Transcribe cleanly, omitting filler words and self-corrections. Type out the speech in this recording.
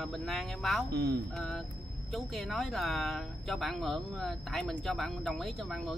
Bình An em báo. Chú kia nói là cho bạn mượn, tại mình cho bạn đồng ý cho bạn mượn.